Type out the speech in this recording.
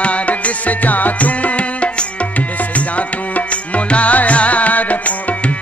ڏسجان تون، ڏسجان تون مولا يار پوءِ.